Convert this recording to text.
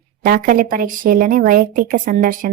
ದಾಖಲೆ ಪರಿಶೀಲನೆ, ವೈಯಕ್ತಿಕ ಸಂದರ್ಶನ.